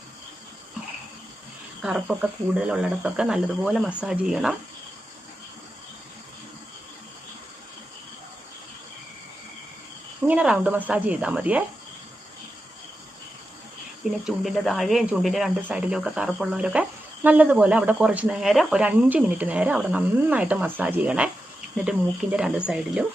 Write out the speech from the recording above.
കറുപ്പൊക്കെ കൂടുതലുള്ളിടത്തൊക്കെ നല്ലതുപോലെ മസാജ് ചെയ്യണം. ഇങ്ങനെ റൗണ്ട് മസാജ് ചെയ്താൽ മതിയേ. പിന്നെ ചുണ്ടിന്റെ താഴെയും ചുണ്ടിന്റെ രണ്ട് സൈഡിലും ഒക്കെ കറുപ്പുള്ളവരൊക്കെ നല്ലതുപോലെ അവിടെ കുറച്ച് നേരം ഒരു 5 മിനിറ്റ് നേരം അവിടെ നന്നായിട്ട് മസാജ് ചെയ്യണേ. എന്നിട്ട് മൂക്കിന്റെ രണ്ട് സൈഡിലും.